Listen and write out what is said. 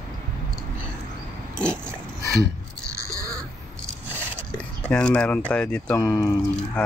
Yan, meron tayo ditong